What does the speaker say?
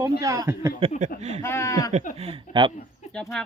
ผมจะ พา ครับ จะพา